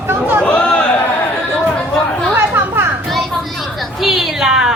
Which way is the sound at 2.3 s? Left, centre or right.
Right.